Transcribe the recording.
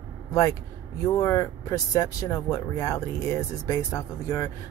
Like, your perception of what reality is, is based off of your